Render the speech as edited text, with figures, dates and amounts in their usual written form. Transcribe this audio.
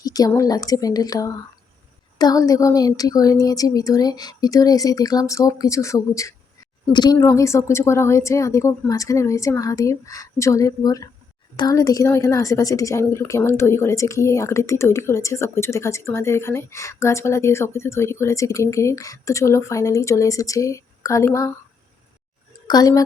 কি কেমন লাগছে প্যান্ডেলটা। তাহলে দেখো আমি এন্ট্রি করে নিয়েছি ভিতরে। ভিতরে এসে দেখলাম সব কিছু সবুজ, গ্রিন রঙে সব কিছু করা হয়েছে। আর দেখো মাঝখানে রয়েছে মহাদেব জলের উপর। তাহলে দেখে নাও এখানে আশেপাশে ডিজাইনগুলো কেমন তৈরি করেছে, কি এই আকৃতি তৈরি করেছে, সব কিছু দেখাচ্ছি তোমাদের। এখানে গাছপালা দিয়ে সব কিছু তৈরি করেছে গ্রিন গ্রিন। তো চলো ফাইনালি চলে এসেছে কালীমা। কালীমা।